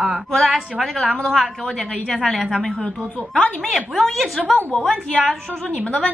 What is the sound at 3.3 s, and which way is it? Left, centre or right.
Speech, left.